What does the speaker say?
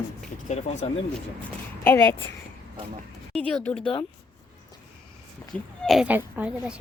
Peki telefon sende mi duracak? Evet. Tamam. Video durdum. Peki. Evet arkadaşlar.